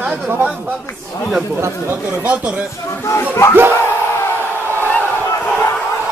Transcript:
Βάλ' το ρε, βάλ' το ρε.